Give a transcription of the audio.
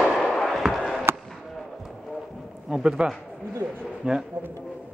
Obydwa. Nie.